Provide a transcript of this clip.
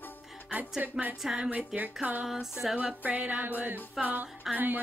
I took my time with your call, so afraid I would fall. I'm